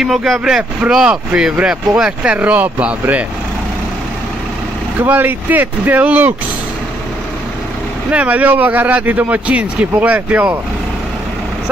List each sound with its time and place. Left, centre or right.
0.0 s speech: centre
5.0 s speech: right
8.1 s speech: centre